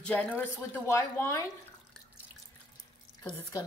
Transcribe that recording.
Generous with the white wine, because it's going